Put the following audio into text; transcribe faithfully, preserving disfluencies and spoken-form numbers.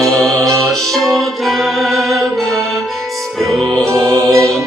Що тебе.